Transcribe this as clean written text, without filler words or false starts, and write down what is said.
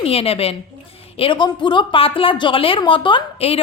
নিয়ে নেবেন। এরকম পুরো পাতলা জলের মতন এই।